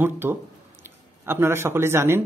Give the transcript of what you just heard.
মুহূর্ত। আপনারা সকলে জানেন।